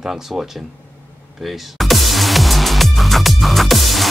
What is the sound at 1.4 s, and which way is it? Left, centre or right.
Music, centre.